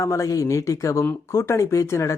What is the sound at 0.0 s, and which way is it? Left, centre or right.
Speech, left.